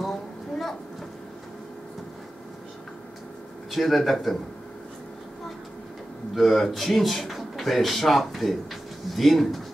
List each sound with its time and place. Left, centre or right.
0.0 s a sound: centre
3.7 s speech: centre
6.3 s speech: centre